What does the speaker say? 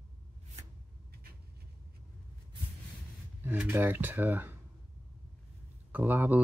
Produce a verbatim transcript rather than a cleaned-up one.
And then back to Globule.